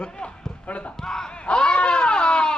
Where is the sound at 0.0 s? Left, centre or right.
Left.